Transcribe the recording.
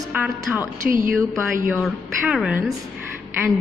Are taught to you by your parents and